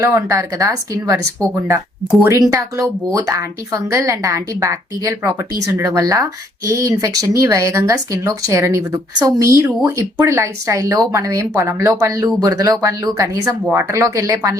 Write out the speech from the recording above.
ఉంటారు కదా, skin వరిసిపోకుండా. గోరింటాకులో both anti fungal and anti bacterial properties ఉండడం వల్ల ఏ ఇన్ఫెక్షన్ ని వేగంగా స్కిన్ లోకి చేరనివ్వదు. సో మీరు ఇప్పుడు లైఫ్ స్టైల్లో మనం ఏం పొలంలో పనులు, బురదలో పనులు, కనీసం వాటర్ లోకి వెళ్ళే పనులు.